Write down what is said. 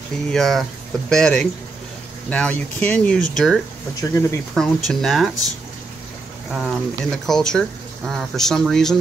The bedding. Now you can use dirt, but you're going to be prone to gnats in the culture for some reason.